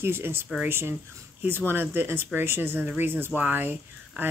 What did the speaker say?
Huge inspiration. He's one of the inspirations and the reasons why I